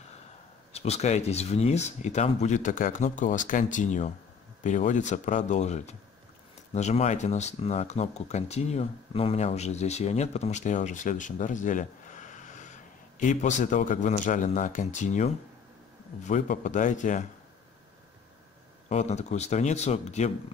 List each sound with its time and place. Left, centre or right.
0.7 s speech: left
18.9 s speech: left